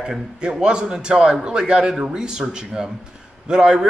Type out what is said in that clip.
And it wasn't until I really got into researching them that I